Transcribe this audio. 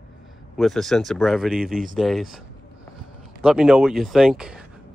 with a sense of brevity these days. Let me know what you think.